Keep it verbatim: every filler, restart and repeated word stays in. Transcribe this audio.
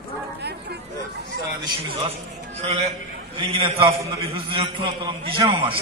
Evet, üç tane dişimiz var. Şöyle ringin etrafında bir hızlıca tur atalım diyeceğim ama.